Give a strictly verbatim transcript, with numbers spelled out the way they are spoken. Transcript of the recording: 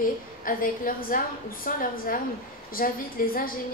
Avec leurs armes ou sans leurs armes, j'invite les ingénieurs.